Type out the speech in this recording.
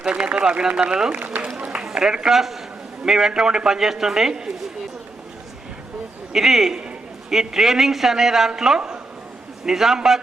కృతజ్ఞతలు, అభినందనలు. Red cross మీ వెంట ఉండి పనిచేస్తుంది. ఇది ఈ ట్రైనింగ్స్ అనే దాంట్లో నిజామాబాద్.